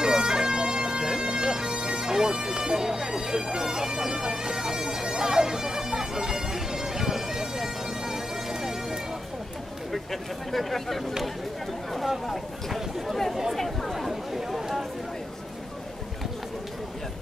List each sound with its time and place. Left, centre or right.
0.0 s bagpipes: centre
10.5 s speech: centre
13.9 s a sound: centre